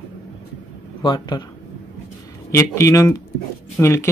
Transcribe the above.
Water, ये तीनों मिलके।